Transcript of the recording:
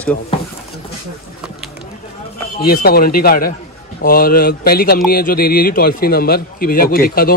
ये इसका warranty card है और पहली कंपनी है जो दे रही है जी toll free number कि भैया कोई दिक्कत हो।